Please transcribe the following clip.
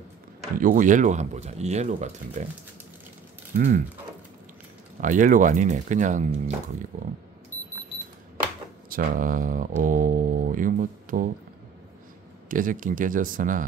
요거 yellow 한번 보자. 이 yellow 같은데. 아, yellow가 아니네. 그냥 거기고. 자, 오, 이거 뭐 또 깨졌긴 깨졌으나.